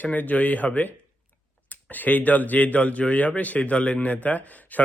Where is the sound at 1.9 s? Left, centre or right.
Left.